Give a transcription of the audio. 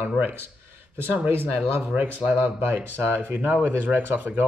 On wrecks. For some reason they love wrecks, they love bait. So if you know where there's wrecks off the Gold